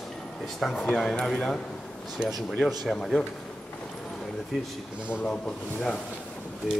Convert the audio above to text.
Estancia en Ávila sea superior, sea mayor. Es decir, si tenemos la oportunidad de